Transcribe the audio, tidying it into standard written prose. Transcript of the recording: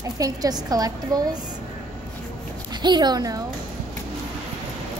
I think just collectibles. I don't know.